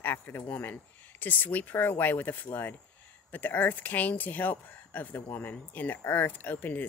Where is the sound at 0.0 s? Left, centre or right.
Left.